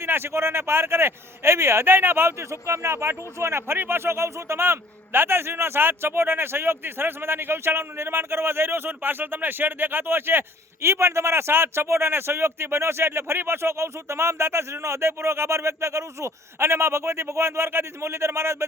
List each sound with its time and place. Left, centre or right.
0.0 s speech: right